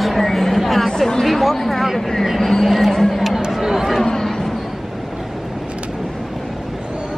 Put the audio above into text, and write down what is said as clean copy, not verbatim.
And I couldn't be more proud of you.